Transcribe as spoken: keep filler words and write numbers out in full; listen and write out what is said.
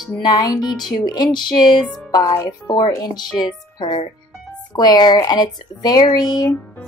ninety-two inches by four inches per square, and it's very